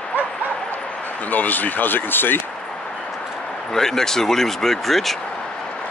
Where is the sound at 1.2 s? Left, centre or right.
Left.